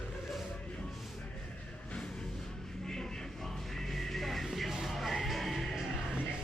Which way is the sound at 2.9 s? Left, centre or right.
Centre.